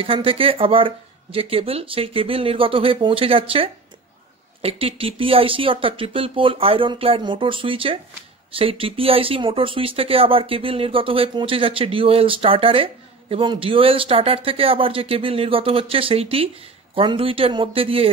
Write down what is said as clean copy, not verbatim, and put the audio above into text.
এখান থেকে আবার যে কেবল, সেই কেবল নির্গত হয়ে পৌঁছে যাচ্ছে একটি টিপিআইসি অর্থাৎ triple pole iron clad motor সুইচে। সেই টিপিআইসি মোটর সুইচ থেকে আবার কেবল নির্গত হয়ে পৌঁছে যাচ্ছে ডিওএল স্টার্টারে, এবং ডিওএল স্টার্টার থেকে আবার যে কেবল নির্গত হচ্ছে সেইটি কন্ডুইটের মধ্যে দিয়ে।